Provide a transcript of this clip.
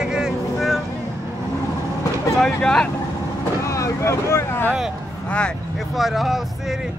Nigga, you feel me? That's all you got? Oh, you want more? All right. All right. And for the whole city.